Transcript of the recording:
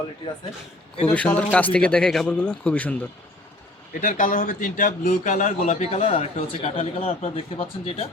Quality আছে। খুবই সুন্দর, কাছ থেকে দেখে কাপড়গুলো খুবই সুন্দর। এটার কালার হবে তিনটা, ব্লু কালার, গোলাপি কালার, আর একটা হচ্ছে কাঠালি কালার। আপনারা দেখতে পাচ্ছেন যেটা।